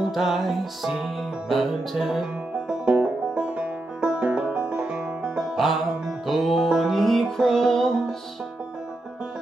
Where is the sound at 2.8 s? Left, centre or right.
Right.